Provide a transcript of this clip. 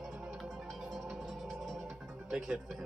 Big hit for him.